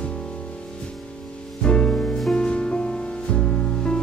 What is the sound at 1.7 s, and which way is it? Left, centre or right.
Music, centre.